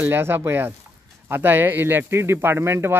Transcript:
जाल्लें आसा पळयात. आतां हे इलेक्ट्रीक डिपार्टमेंट.